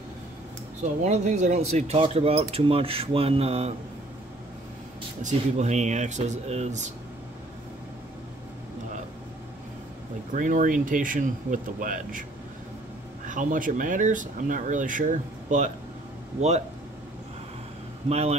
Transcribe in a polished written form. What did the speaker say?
So one of the things I don't see talked about too much when I see people hanging axes is like grain orientation with the wedge. How much it matters, I'm not really sure, but what my line